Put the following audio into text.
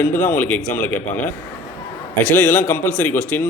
ரெண்டு தான் உங்களுக்கு எக்ஸாமில் கேட்பாங்க. ஆக்சுவலாக இதெல்லாம் கம்பல்சரி கொஸ்டின்.